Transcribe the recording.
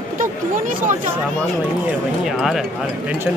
तो क्यों नहीं पहुंचा? सामान वहीं है, वहीं आ रहा है, आ रहा है, टेंशन।